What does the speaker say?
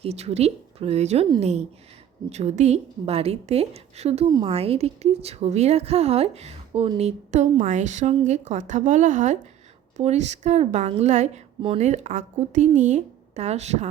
কিছুরই প্রয়োজন নেই। যদি বাড়িতে শুধু মায়ের একটি ছবি রাখা হয় ও নিত্য মায়ের সঙ্গে কথা বলা হয়, পরিষ্কার বাংলায় মনের আকুতি নিয়ে তার।